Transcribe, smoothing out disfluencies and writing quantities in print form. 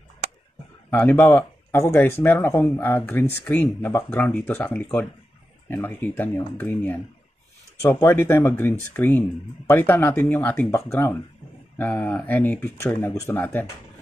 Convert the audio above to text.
Halimbawa, ako guys, meron akong green screen na background dito sa aking likod. Yan, makikita nyo, green yan. So, pwede tayo mag-green screen. Palitan natin yung ating background. Any picture na gusto natin.